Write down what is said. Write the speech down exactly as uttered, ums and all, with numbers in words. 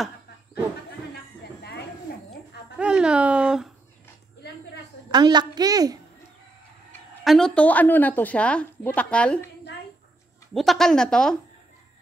Oh. Hello. Ang laki. Ano to? Ano na to siya? Butakal? Butakal na to?